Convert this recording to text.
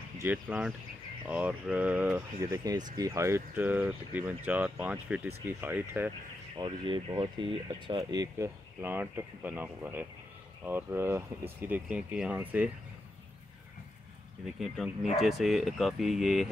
Jade plant. और ये देखें इसकी हाइट तकरीबन 4-5 फीट इसकी हाइट है और ये बहुत ही अच्छा एक प्लांट बना हुआ है। और इसकी देखें कि यहाँ से ये देखें ट्रंक नीचे से काफ़ी ये।